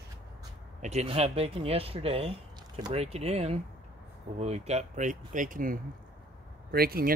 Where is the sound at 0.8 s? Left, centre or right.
Right.